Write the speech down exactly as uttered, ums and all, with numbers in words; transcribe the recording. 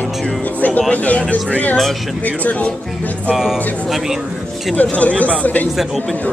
To Rwanda, and it's very lush and beautiful. Uh, I mean, can you tell me about things that opened your